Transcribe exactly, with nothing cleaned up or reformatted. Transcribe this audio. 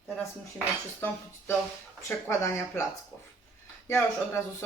Teraz musimy przystąpić do przekładania placków. Ja już od razu sobie